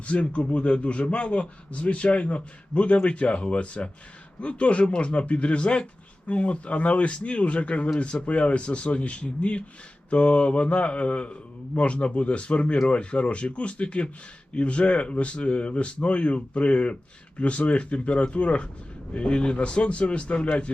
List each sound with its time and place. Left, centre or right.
0.0 s a man's voice: left